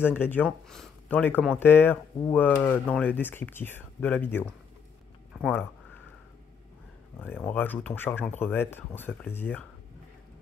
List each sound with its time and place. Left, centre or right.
0.2 s speech: centre
7.2 s speech: centre